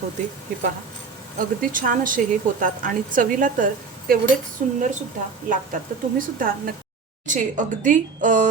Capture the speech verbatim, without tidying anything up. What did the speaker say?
होते. हे पहा, अगदी छान असे हे होतात आणि चवीला तर तेवढेच सुंदरसुद्धा लागतात. तर तुम्हीसुद्धा नक्की अगदी.